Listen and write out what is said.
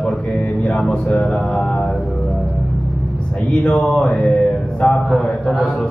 Porque miramos el saíno, el sapo, todos los.